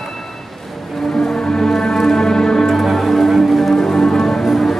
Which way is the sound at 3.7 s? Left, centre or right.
Centre.